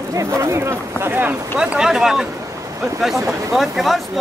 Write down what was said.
Võtke vastu!